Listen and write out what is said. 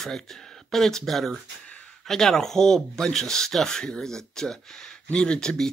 Perfect, but it's better. I got a whole bunch of stuff here that needed to be